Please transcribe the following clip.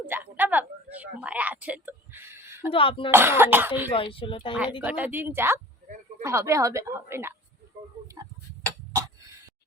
যাক না বাবা, সময় আছে তো। কিন্তু আপনার তো অনেকটাই বয়স হলো, তাই না দিদিমা? আর কটা দিন যাক, হবে হবে হবে না।